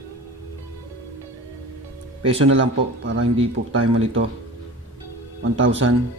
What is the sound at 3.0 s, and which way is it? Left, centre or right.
Speech, right.